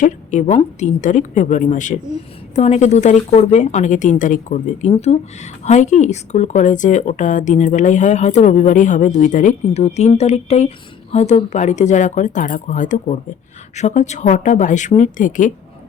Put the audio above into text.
এবং 3 তারিখ ফেব্রুয়ারি মাসের। তো অনেকে 2 তারিখ করবে, অনেকে 3 তারিখ করবে, কিন্তু হয় কি স্কুল কলেজে ওটা দিনের বেলায় হয়, হয়তো রবিবারই হবে 2 তারিখ, কিন্তু 3 তারিখটাই হয়তো বাড়িতে যারা করে তারা হয়তো করবে। সকাল 6টা 22 মিনিট থেকে।